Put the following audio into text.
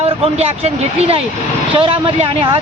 कोणती ॲक्शन घेतली नाही शहरामधले आणि हा.